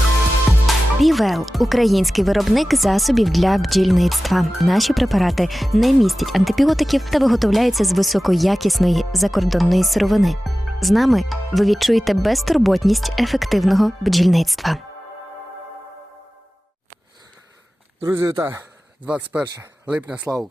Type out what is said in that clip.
Бівел – український виробник засобів для бджільництва. Наші препарати не містять антибіотиків та виготовляються з високоякісної закордонної сировини. З нами ви відчуєте безтурботність ефективного бджільництва. Друзі, вітаю! 21 липня, слава.